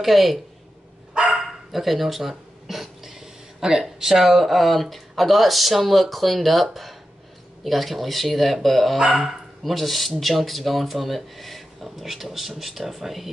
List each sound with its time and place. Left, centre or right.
0.0 s speech: centre
1.1 s dog: right
1.7 s a sound: centre
3.8 s speech: centre